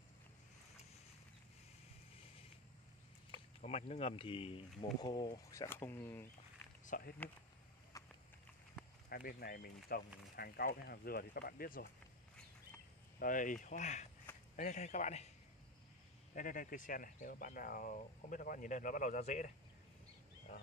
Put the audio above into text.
Có mạch nước ngầm thì mùa khô sẽ không sợ hết nước. Hai bên này mình trồng hàng cau với hàng dừa thì các bạn biết rồi. Đây, wow. Đây, đây, đây các bạn này. Đây, đây, đây cây sen này. Nếu bạn nào không biết là các bạn nhìn đây, nó bắt đầu ra rễ đây. Đó.